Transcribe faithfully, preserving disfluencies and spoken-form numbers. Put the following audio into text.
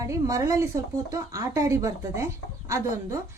ಮರಳಲ್ಲಿ ಸ್ವಲ್ಪ ಹೊತ್ತು ಆಟ ಆಡಿ ಬರ್ತದೆ, ಅದೊಂದು.